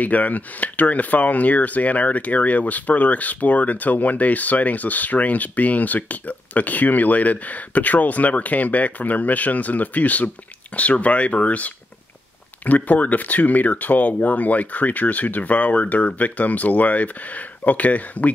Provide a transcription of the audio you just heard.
Gun. During the following years, the Antarctic area was further explored until one day sightings of strange beings accumulated. Patrols never came back from their missions, and the few survivors reported of 2-meter tall worm-like creatures who devoured their victims alive. Okay, we